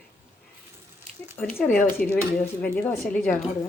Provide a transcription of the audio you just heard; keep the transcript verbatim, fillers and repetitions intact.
ഒരു ചെറിയ ദോശ, ഒരു വലിയ ദോശ. വലിയ ദോശയിൽ ജോന കൊടുക്കുന്നത്.